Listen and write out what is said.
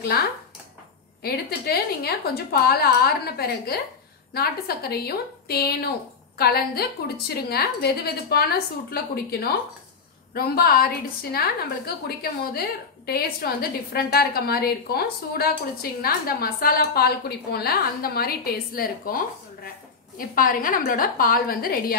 எடுத்துட்டு நீங்க கொஞ்சம் பால் ஆறுன பிறகு நாட்டு சர்க்கரையும் தேனும் கலந்து குடிச்சிருங்க. வெது வெதுப்பான சூட்ல குடிக்கணும். ரொம்ப ஆறிடுச்சுன்னா நம்மளுக்கு குடிக்கும் போது டேஸ்ட் வந்து டிஃப்ரெண்டா இருக்க மாதிரி இருக்கும். சூடா குடிச்சிங்கன்னா அந்த மசாலா பால் குடிப்போம்ல, அந்த மாதிரி டேஸ்ட்ல இருக்கும். சொல்றேன். பாருங்க, நம்மளோட பால் வந்து ரெடியா.